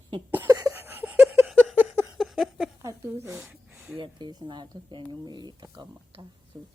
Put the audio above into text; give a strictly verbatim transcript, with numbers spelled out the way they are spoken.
Atu so iya te sna tu ke nyu mi ta ka maka.